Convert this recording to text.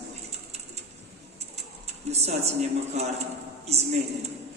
Lăsați-ne măcar izmene.